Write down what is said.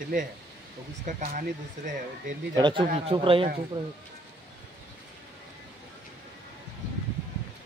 है तो उसका कहानी दूसरे है, वो दिल्ली थोड़ा चुप चुप रहिए, चुप रहिए।